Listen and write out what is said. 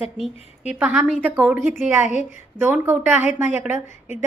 चटणी. हे पहा, मी इथं कौट घेतलेलं आहे. 2 कौटं आहेत माझ्याकडं. एकदम.